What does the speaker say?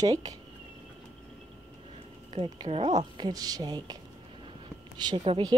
Shake. Good girl. Good shake. Shake over here.